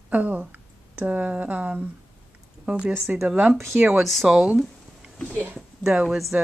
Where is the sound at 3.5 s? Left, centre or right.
Right.